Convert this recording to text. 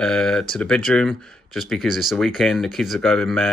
to the bedroom just because it's the weekend, the kids are going mad.